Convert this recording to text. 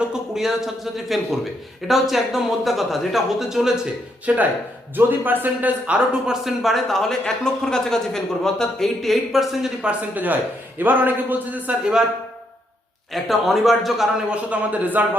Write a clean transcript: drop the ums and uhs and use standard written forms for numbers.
1,20,000 ছাত্রছাত্রী ফেল করবে। এটা হচ্ছে একদম মোদ্দা কথা, যেটা হতে চলেছে সেটাই। যদি পার্সেন্টেজ আরো 2% বাড়ে তাহলে 1 লক্ষর কাছাকাছি ফেল করবে, অর্থাৎ 88% যদি পার্সেন্টেজ হয়। এবার অনেকে বলছে যে স্যার এবার একটা অনিবার্য কারণে বশত আমাদের রেজাল্ট।